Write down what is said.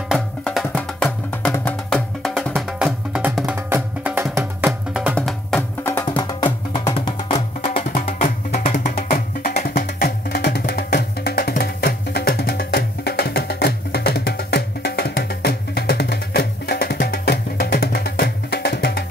(no speech)